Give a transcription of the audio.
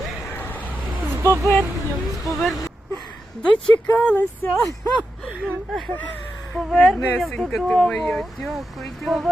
З поверненням, з поверненням. Дочекалася. З поверненням Ріднесенька ти додому. моя, дякую, дякую.